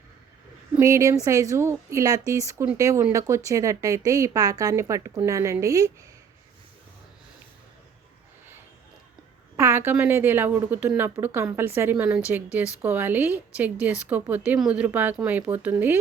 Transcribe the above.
Medium size ఇలా తీసుకుంటే ఉండకొచ్చేటట్టయితే ఈ పాకాన్ని పట్టుకున్నానండి. పాకం అనేది ఇలా ఉడుకుతున్నప్పుడు కంపల్సరీ మనం చెక్ చేసుకోవాలి. చెక్ చేసుకోకపోతే ముదురు పాకం అయిపోతుంది.